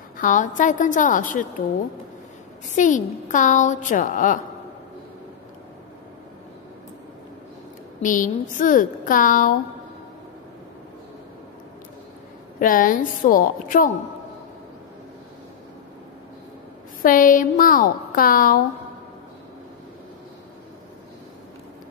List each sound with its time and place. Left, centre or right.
0.2 s a woman's voice: left
2.7 s a woman's voice: left
8.0 s a woman's voice: left
12.5 s a woman's voice: left
17.0 s a woman's voice: left